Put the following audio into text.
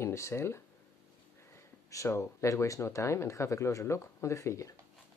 In a shell. So let's waste no time and have a closer look on the figure.